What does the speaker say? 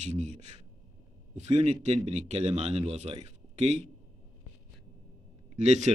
Engineer. وفي unit 10 بنتكلم عن الوظائف. Okay. Let's.